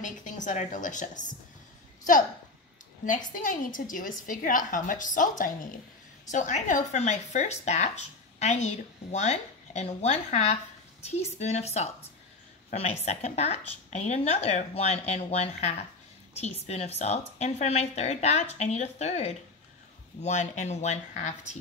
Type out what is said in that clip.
Make things that are delicious. So next thing I need to do is figure out how much salt I need. So I know for my first batch, I need 1 1/2 teaspoon of salt. For my second batch, I need another 1 1/2 teaspoon of salt. And for my third batch, I need a third 1 1/2 teaspoon.